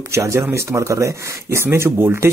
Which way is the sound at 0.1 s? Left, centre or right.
Right.